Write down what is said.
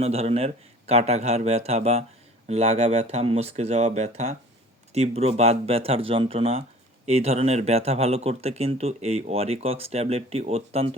ধরনের কাটা ঘাড় ব্যথা বা লাগা ব্যথা, মচকে যাওয়া ব্যথা, তীব্র বাত ব্যথার যন্ত্রণা, এই ধরনের ব্যথা ভালো করতে কিন্তু এই অরিকক্স ট্যাবলেটটি অত্যন্ত।